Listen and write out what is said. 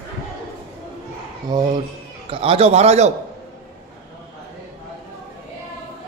और आ जाओ, बाहर आ जाओ।